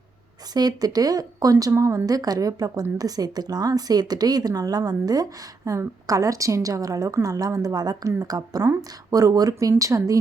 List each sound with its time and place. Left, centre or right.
0.5 s a woman's voice: right